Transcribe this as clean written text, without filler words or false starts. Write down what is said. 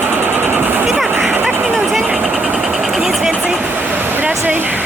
I tak minął dzień. Nic więcej raczej.